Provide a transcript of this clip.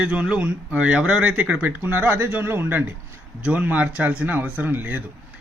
జోన్లో ఎవరెవరైతే ఇక్కడ పెట్టుకున్నారో అదే జోన్లో ఉండండి, జోన్ మార్చాల్సిన అవసరం లేదు.